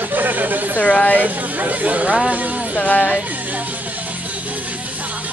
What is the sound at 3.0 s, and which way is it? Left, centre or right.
Music, right.